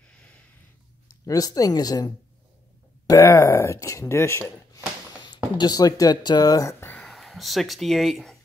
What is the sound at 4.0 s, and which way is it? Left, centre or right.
Speech, left.